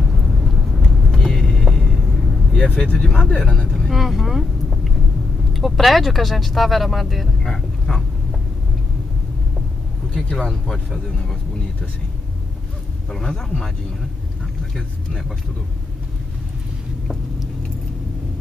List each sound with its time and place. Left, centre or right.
0.4 s vehicle: centre
1.1 s vehicle: centre
2.5 s speech: left
3.6 s vehicle: centre
3.9 s speech: centre
7.4 s speech: centre
10.3 s speech: centre
13.1 s speech: centre